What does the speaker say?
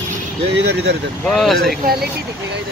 ये इधर इधर इधर। बस। क्वालिटी दिखेगा।